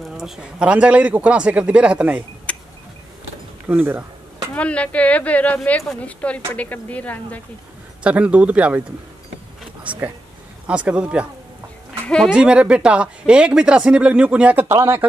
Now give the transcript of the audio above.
रांझा लग रही कुकरा से कर दी, बेरा है तने? क्यों नहीं बेरा? मन्ने के बेरा, मैं कोनी स्टोरी पढ़े कर दी रांझा की। चल फिर दूध पिया भाई तुम। हंस के, हंस के दूध पिया। मौजी मेरे बेटा, एक भी तेरा सीने पे न्यू कोनी आया कि तला ना।